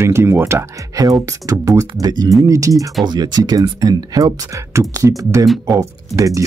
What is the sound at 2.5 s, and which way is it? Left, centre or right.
Speech, right.